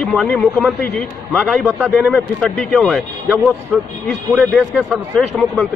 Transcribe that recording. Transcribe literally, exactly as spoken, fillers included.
माननीय मुख्यमंत्री जी महंगाई भत्ता देने में फिसड्डी क्यों है, जब वो इस पूरे देश के सर्वश्रेष्ठ मुख्यमंत्री।